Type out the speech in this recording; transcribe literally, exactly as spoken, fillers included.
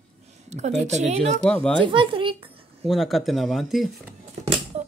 Aspetta che giro qua, vai. Si fa il trick. Una catena avanti.